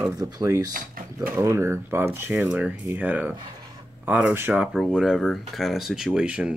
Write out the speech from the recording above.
Of the place, the owner, Bob Chandler, he had a auto shop or whatever kind of situation.